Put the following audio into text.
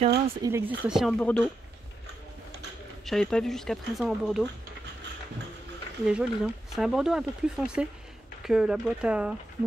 15, il existe aussi en Bordeaux. J'avais pas vu jusqu'à présent en Bordeaux. Il est joli, hein. C'est un Bordeaux un peu plus foncé que la boîte à